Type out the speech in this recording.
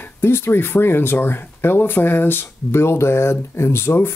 These three friends are Eliphaz, Bildad, and Zophar.